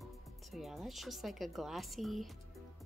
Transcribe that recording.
So yeah, that's just like a glassy.